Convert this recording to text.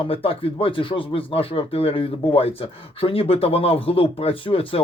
Так відбувається, що з нашою артилерією відбувається, що нібито вона вглиб працює, це.